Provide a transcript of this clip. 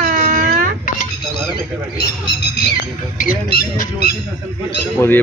और ये।